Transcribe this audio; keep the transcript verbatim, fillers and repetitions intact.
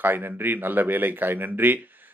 நன்றி, நல்ல வேலைக்காய் நன்றி.